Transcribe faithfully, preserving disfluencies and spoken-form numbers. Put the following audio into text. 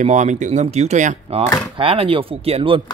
Mò mình tự ngâm cứu cho em. Đó, khá là nhiều phụ kiện luôn.